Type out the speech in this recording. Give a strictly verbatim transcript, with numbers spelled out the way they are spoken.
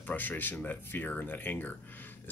Frustration, that fear, and that anger.